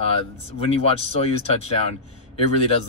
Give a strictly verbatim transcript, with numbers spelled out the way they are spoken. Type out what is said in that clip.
Uh, when you watch Soyuz touchdown, it really does.